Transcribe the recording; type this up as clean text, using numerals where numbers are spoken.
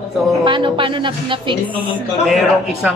So, Paano na-fix? Merong isang